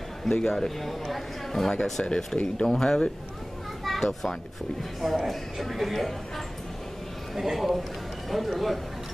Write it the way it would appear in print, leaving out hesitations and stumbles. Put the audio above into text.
They got it. And like I said, if they don't have it, they'll find it for you. All right. Should be good to go.